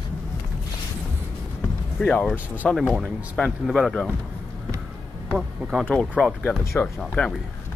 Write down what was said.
3 hours of a Sunday morning spent in the velodrome. Well, we can't all crowd together at church now, can we?